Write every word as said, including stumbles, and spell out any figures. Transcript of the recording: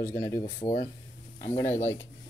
Was gonna do before. I'm gonna like.